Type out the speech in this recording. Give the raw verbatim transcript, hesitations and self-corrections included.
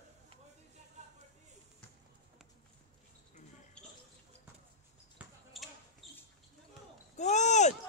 Good!